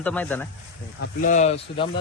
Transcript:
कोणतं मैदान आहे? आपलं सुदाम.